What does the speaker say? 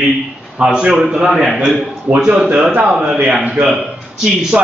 好，所以我就得到两个，我就得到了两个计算。